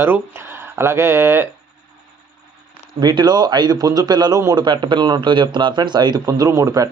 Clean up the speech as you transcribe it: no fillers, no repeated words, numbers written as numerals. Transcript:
అలాగే వీటిలో 5 పుంజు పిల్లలు, 3 పెట్ట పిల్లలు ఉన్నట్టుగా చెప్తున్నారు ఫ్రెండ్స్. 5 పుంజులు, 3 పెట్ట.